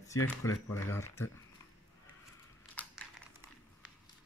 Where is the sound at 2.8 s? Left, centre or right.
Centre.